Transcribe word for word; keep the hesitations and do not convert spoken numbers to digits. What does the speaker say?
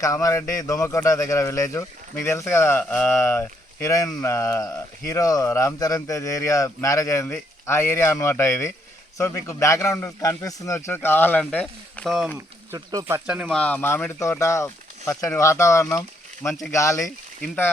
కామారెడ్డి దోమకోట దగ్గర విలేజ్. మీకు తెలుసు కదా, ఆ, హీరోయిన్ ఆ, hero Ram Charan Tej area marriage అయింది, ఆ ఏరియా అనమాట ఇది. సో మీకు బ్యాక్గ్రౌండ్ కనిపిస్తుండొచ్చు కావాలంటే. సో చుట్టూ పచ్చని మా మామిడి తోట, పచ్చని వాతావరణం, మంచి గాలి, ఇంత.